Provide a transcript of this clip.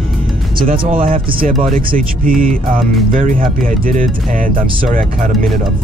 So that's all I have to say about XHP. I'm very happy I did it, and I'm sorry I cut a minute of